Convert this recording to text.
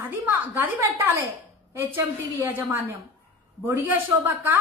గది పెట్టాలి హెచ్ఎంటీవీ యాజమాన్యం. బొడిగే శోభక్క.